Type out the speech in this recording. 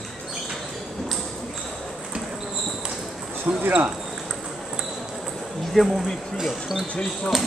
성진아, 이제 몸이 풀려. 천천히 쳐.